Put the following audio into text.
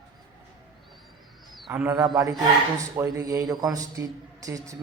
আপনারা বাড়িতে এইরকম।